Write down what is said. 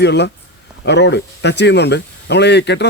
ഉള്ള road touch ചെയ്യുന്നുണ്ട്. നമ്മൾ ഈ കെട്ടിടം.